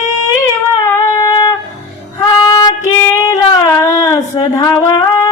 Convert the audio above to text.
हा केला सधावा.